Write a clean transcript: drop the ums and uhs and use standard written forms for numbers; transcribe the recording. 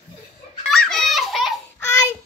I.